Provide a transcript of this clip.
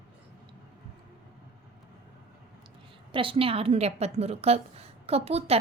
ಪ್ರಶ್ನೆ 673. ಕಪೂತರಾ.